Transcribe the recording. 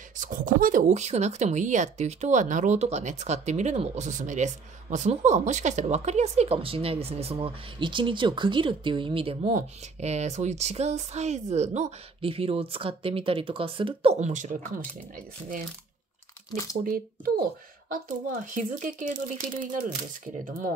ここまで大きくなくてもいいやっていう人は、ナローとかね、使ってみるのもおすすめです。まあ、その方がもしかしたら分かりやすいかもしれないですね。その一日を区切るっていう意味でも、そういう違うサイズのリフィルを使ってみたりとかすると面白いかもしれないですね。で、これと、あとは日付系のリフィルになるんですけれども、